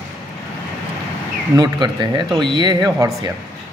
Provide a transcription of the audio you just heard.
Note करते हैं। तो ये है हॉर्स हेयर।